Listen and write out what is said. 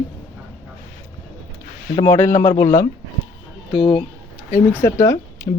একটা model number বললাম। তো এই মিক্সারটা।